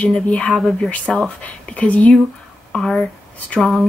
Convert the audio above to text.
That you have of yourself, because you are strong.